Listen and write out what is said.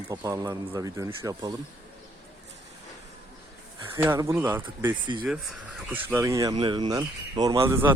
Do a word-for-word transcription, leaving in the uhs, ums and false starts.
Papağanlarımıza bir dönüş yapalım. Yani bunu da artık besleyeceğiz. Kuşların yemlerinden. Normalde zaten